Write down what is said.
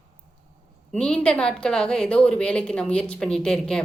நீண்ட நாட்களாக ஏதோ ஒரு வேலைக்கு நான் முயற்சி பண்ணிகிட்டே இருக்கேன்.